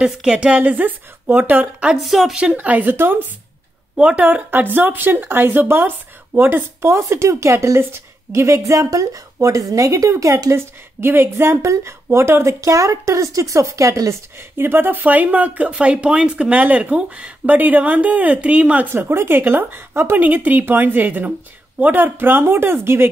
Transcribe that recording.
Is catalysis? What are adsorption isotherms? What are adsorption isobars? What is positive catalyst? Give example. What is negative catalyst? Give example. What are the characteristics of catalyst? இது பார்த்தா 5 mark 5 பாயிண்ட்ஸ்க்கு மேலே இருக்கும். But இதை வந்து 3 மார்க்ஸில் கூட கேட்கலாம். அப்போ நீங்கள் 3 பாயிண்ட்ஸ் எழுதணும். What are promoters? Give.